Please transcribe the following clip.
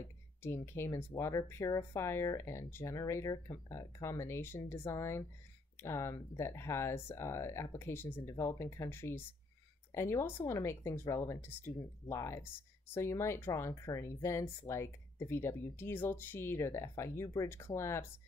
Dean Kamen's water purifier and generator combination design that has applications in developing countries. And you also want to make things relevant to student lives. So you might draw on current events like the VW diesel cheat or the FIU bridge collapse.